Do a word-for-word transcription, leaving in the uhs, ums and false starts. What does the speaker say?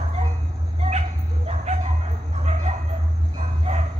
(no speech)